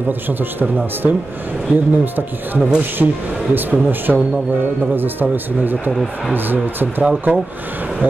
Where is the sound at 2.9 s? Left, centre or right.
Right.